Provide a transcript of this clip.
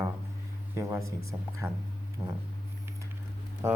เรียกว่าสิ่งสำคัญนะ